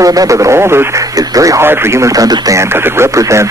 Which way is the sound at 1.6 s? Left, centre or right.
Right.